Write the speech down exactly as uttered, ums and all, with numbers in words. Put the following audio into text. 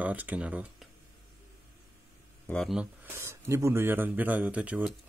Адский народ. Ладно. Не буду я разбирать вот эти вот.